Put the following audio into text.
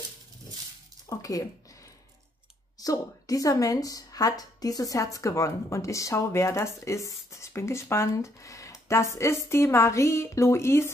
Okay. So, dieser Mensch hat dieses Herz gewonnen und ich schaue, wer das ist. Ich bin gespannt. Das ist die Marie-Louise.